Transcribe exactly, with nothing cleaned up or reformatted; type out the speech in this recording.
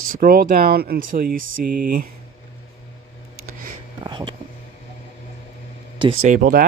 Scroll down until you see, uh, hold on, disabled